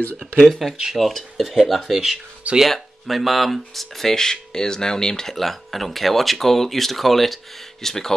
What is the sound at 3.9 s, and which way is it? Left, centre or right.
Speech, centre.